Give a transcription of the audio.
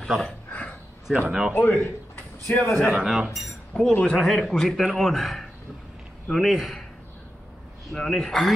Kato. Siellä ne on. Oi, siellä se ne on. Kuuluisa herkku sitten on. No niin. No niin.